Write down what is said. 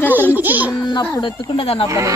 చిన్నప్పుడు ఎత్తుకుండేదాన్ని అబ్బా.